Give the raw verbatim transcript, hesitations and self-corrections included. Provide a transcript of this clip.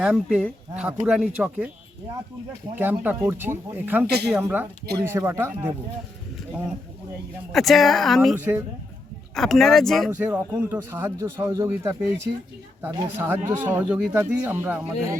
ক্যাম্পে ঠাকুরানী চকে ক্যাম্পটা করছি, এখান থেকেই আমরা পরিষেবাটা দেব। এবং আচ্ছা, আমি মানুষের আপনারা যে মানুষের অকুণ্ঠ সাহায্য সহযোগিতা পেয়েছি, তাদের সাহায্য সহযোগিতাতেই আমরা আমাদের এই।